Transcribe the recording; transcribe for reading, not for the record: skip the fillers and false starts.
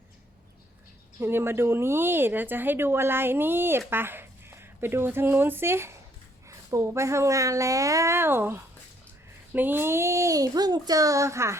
นี่มาดูนี่เดี๋ยวจะให้ดูอะไรนี่ไปดูทางนู้นสิ ปู่ไปทำงานแล้ว นี่เพิ่งเจอค่ะ